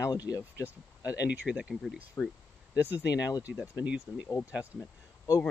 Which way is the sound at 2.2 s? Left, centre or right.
Left.